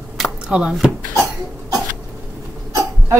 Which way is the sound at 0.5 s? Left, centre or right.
Centre.